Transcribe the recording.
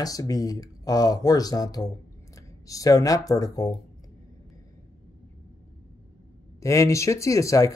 Has to be horizontal, so not vertical. And you should see this icon.